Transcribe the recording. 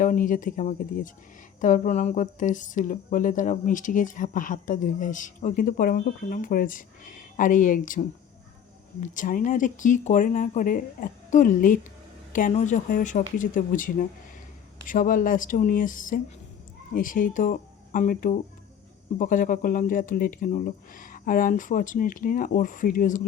ও নিজে থেকে আমাকে দিয়েছে। তারপর প্রণাম করতে এসেছিলো, বলে তারা মিষ্টি খেয়েছে, হাতটা ধুয়ে আসি। ও কিন্তু পরে আমাকে প্রণাম করেছে। আর এই একজন, জানি না যে কী করে না করে, এত লেট কেন যে হয় ও সব কিছুতে বুঝি না। সবার লাস্টে উনি এসছে, এসেই তো আমি একটু বকাঝকা করলাম যে এত লেট কেন হলো। আর আনফর্চুনেটলি না ওর ভিডিওসগুলো।